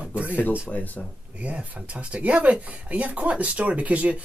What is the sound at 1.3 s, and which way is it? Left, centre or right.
Speech, right.